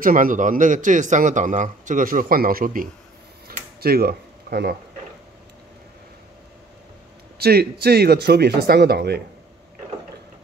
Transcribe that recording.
正反走刀，那个这三个档呢，这个是换挡手柄，这个看到，这个手柄是三个档位。